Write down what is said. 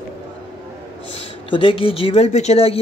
तो देखिए जीमेल पे चला गया।